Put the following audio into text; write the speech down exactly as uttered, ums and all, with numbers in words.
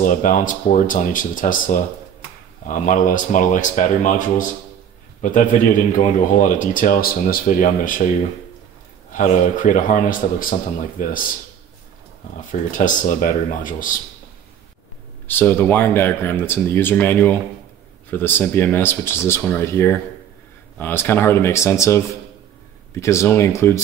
Balance boards on each of the Tesla uh, Model S, Model X battery modules. But that video didn't go into a whole lot of detail, so in this video I'm going to show you how to create a harness that looks something like this uh, for your Tesla battery modules. So the wiring diagram that's in the user manual for the S M P M S, which is this one right here, uh, is kind of hard to make sense of because it only includes